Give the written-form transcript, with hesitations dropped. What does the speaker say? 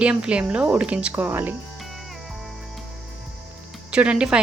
Medium ఫ్లేమ్లో ఉడికించుకోవాలి. చూడండి, 5